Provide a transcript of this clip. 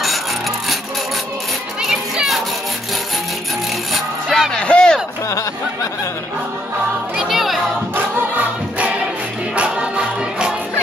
I think it's Sue. China who? We knew it.